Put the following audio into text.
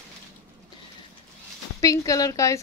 Pink colour का।